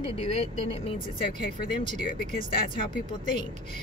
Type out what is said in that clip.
To do it, then it means it's okay for them to do it, because that's how people think.